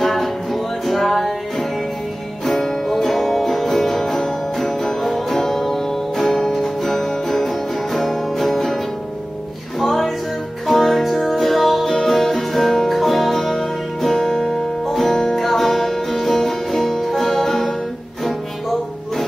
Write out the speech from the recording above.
หัวใจ โอ้ คอยจะคอยจะรอ จะคอย โอกาส ที่เธอ ตกหลุม